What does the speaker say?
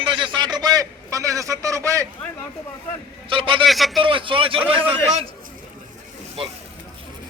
1560 रुपये, 1570 रुपये. चल, 1570 रुपये, 1600 रुपये सरपंच बोल.